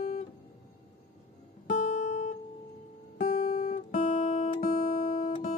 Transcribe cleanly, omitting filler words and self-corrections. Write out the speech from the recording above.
(no speech)